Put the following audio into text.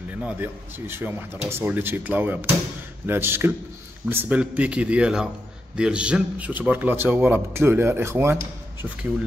اللي ناضيه، تيجي فيهم واحد ال ressort اللي تيطلعوا ويهبطوا على هذا الشكل. بالنسبة لل piquet ديالها ديال الجنب، شوف تبارك الله حتى هو راه بدلوه عليها الاخوان، شوف كي.